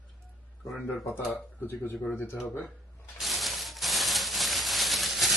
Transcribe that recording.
Coriander পাতা কুচি কুচি করে দিতে হবে।